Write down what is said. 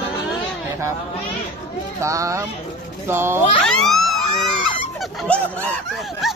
โอเคครับ 3 2 1โอเคครับ